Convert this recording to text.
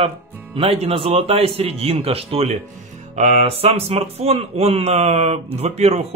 Найдена золотая серединка, что ли. Сам смартфон, он, во-первых,